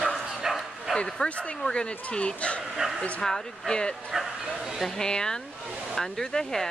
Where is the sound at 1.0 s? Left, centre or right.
Centre.